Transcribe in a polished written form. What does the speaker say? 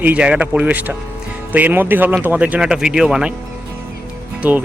এই জায়গাটা, পরিবেশটা। তো এর মধ্যেই ভাবলাম তোমাদের জন্য একটা ভিডিও বানাই। তো।